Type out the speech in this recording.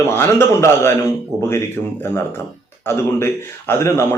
ആനന്ദമുണ്ടാകാനും ഉപകരിക്കും എന്നർത്ഥം. അതുകൊണ്ട് അതിന് നമ്മൾ